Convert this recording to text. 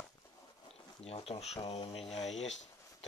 Дело в том, что у меня есть.